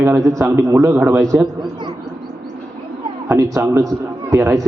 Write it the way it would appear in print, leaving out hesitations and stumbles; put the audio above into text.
घालायचे, चांगली मुलं घडवायची आहेत आणि चांगलंच पेरायचं.